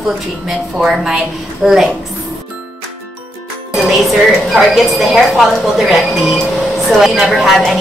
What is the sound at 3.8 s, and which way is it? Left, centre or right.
A woman's voice, centre.